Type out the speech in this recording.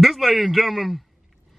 This, ladies and gentlemen,